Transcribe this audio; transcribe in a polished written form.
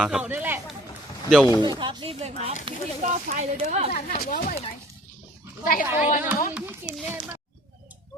ครับ เดี๋ยว ครับรีบเลยครับพี่ก็ไฟเลยเด้อถามว่าไหวไหม ใจอ่อนเนาะ ที่กินเนี่ย.